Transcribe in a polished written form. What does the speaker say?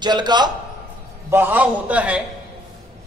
जल का बहाव होता है।